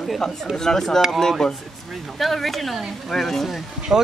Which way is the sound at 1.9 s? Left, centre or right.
Centre.